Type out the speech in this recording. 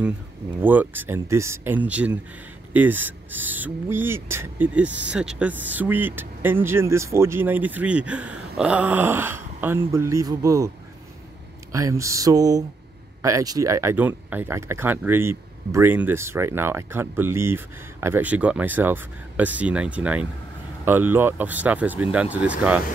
Works, and this engine is sweet. It is such a sweet engine, this 4G93. Ah, unbelievable. I am so, I can't really brain this right now. I can't believe I've actually got myself a C99. A lot of stuff has been done to this car.